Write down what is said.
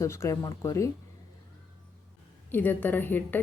Subscribe ಮಾಡ್ಕೋರಿ. ಇದೇ ಥರ ಹಿಟ್ಟು.